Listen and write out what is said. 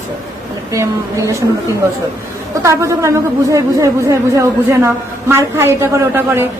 মানে প্রেম রিলেশন হলো 3 বছর। তো তারপর যখন আমি ওকে বুঝাই বুঝাই বুঝাই বুঝাই, ও বুঝে না, মার খায়, এটা করে ওটা করে।